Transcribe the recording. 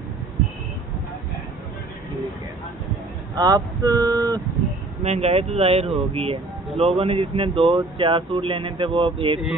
ठीक है। आप महंगाई तो ज़ाहिर हो गई है, लोगों ने जिसने 2-4 सूट लेने थे वो अब एक।